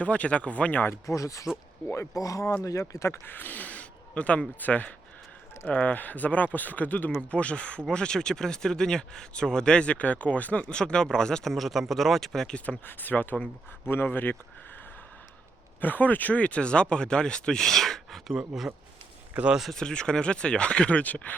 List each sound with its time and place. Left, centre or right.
0.0 s speech: left
1.0 s speech: left
2.8 s speech: left
3.2 s speech: left; by 12.5 s centre
12.5 s speech: left
15.8 s speech: left; by 18.7 s centre
19.7 s speech: centre